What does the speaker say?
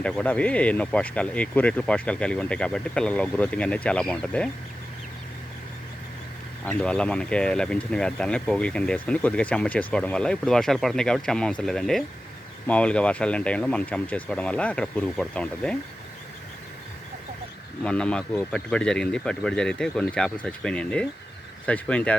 కూడా అవి ఎన్నో పోషకాలు, ఎక్కువ రెట్లు పోషకాలు కలిగి ఉంటాయి కాబట్టి పిల్లల్లో గ్రోతింగ్ అనేది చాలా బాగుంటుంది. అందువల్ల మనకి లభించిన వ్యర్థాలని పోగుల కింద వేసుకుని కొద్దిగా చెమ్మ చేసుకోవడం వల్ల, ఇప్పుడు వర్షాలు పడుతున్నాయి కాబట్టి చెమ్మ అవసరం లేదండి. మామూలుగా వర్షాలు లేని టైంలో మనం చెమ్మ చేసుకోవడం వల్ల అక్కడ పురుగు పడుతూ ఉంటుంది. మొన్న మాకు పట్టుబడి జరిగింది. పట్టుబడి జరిగితే కొన్ని చేపలు చచ్చిపోయినాయండి. చచ్చిపోయిన.